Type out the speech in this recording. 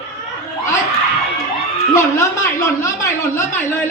เอ้ย หล่นเริ่มใหม่หล่นเริ่มใหม่หล่นเริ่มใหม่เลย